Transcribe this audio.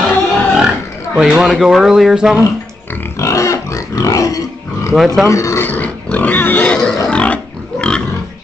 Well, you want to go early or something? You want some?